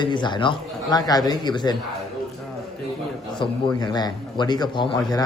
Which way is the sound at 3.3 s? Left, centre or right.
Centre.